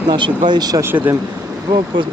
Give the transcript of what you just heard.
15, 27, bo.